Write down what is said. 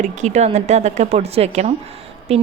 ഒരുക്കിയിട്ട് വന്നിട്ട് അതൊക്കെ പൊടിച്ച് വെക്കണം. പിന്നെ.